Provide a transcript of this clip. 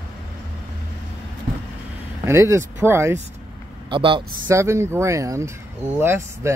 And it is priced about $7 grand less than.